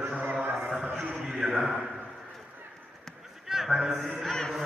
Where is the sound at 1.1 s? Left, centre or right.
Centre.